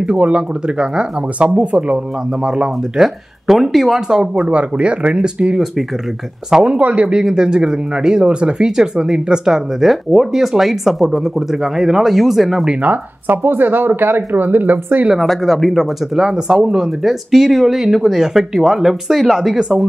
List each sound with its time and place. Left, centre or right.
0.0 s speech: centre
4.5 s speech: right
7.3 s speech: centre
12.8 s speech: right
15.1 s speech: centre